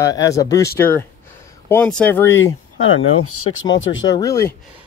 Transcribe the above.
As a booster once every, I don't know, 6 months or so. Really,